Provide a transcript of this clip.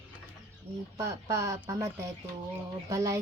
Pa matai to balai.